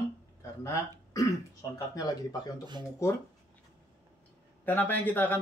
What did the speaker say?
Karena soundcardnya lagi dipakai untuk mengukur. Dan apa yang kita akan